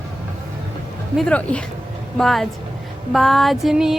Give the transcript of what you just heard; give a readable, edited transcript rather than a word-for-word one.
મિત્રો, બાજની.